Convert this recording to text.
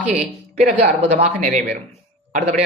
பிறகு அற்புதமாக நிறைவேறும். அடுத்தபடியாக.